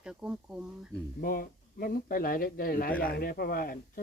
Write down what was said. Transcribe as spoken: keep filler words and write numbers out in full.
ก็กลมๆ อืม บ่มันไปหลายได้ได้หลายอย่างเลยเพราะว่า